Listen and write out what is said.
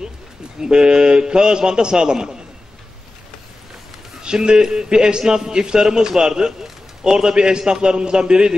Kağızman'da sağlamak. Şimdi bir esnaf iftarımız vardı. Orada bir esnaflarımızdan biriydi.